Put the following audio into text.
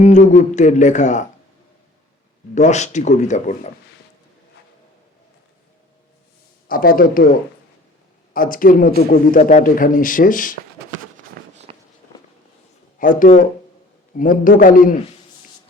ইন্দ্রগুপ্তের লেখা 10টি কবিতা পড়লাম। আপাতত আজকের মতো কবিতা পাঠ এখানেই শেষ। হয়তো মধ্যকালীন।